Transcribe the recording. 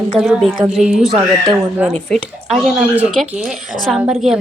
ಯಾರಿಗಾದ್ರೂ ಬೇಕಂದರೆ ಯೂಸ್ ಆಗುತ್ತೆ, ಒಂದು ಬೆನಿಫಿಟ್. ಹಾಗೆ ನಾವು ಇದಕ್ಕೆ ಸಾಂಬಾರಿಗೆ.